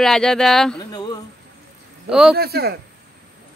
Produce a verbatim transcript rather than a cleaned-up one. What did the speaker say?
রাজাদা। ও।